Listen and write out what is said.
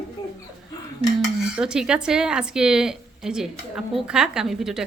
তো ঠিক আছে, আজকে এই যে আপু খাক, আমি ভিডিওটা।